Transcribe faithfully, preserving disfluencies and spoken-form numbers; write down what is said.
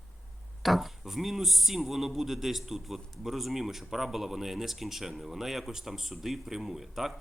Так. В мінус сім воно буде десь тут. От ми розуміємо, що парабола, вона є нескінченною, вона якось там сюди прямує. Так?